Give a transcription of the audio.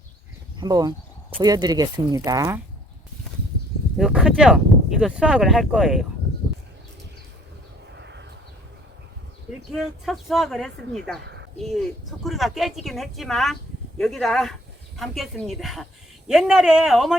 한번 보여드리겠습니다. 이거 크죠? 이거 수확을 할 거예요. 이렇게 첫 수확을 했습니다. 이 소쿠리가 깨지긴 했지만 여기다 담겠습니다. 옛날에 어머니.